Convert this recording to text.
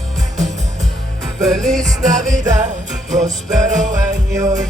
Feliz Navidad, Prospero Año.